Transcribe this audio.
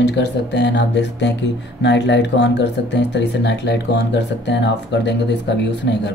कर सकते हैं। आप देख सकते हैं कि नाइट लाइट को ऑन कर सकते हैं, इस तरीके से नाइट लाइट को ऑन कर सकते हैं, ऑफ कर देंगे तो इसका भी यूज़ नहीं कर।